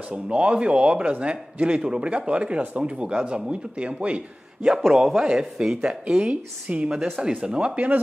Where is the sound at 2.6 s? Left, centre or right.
Right.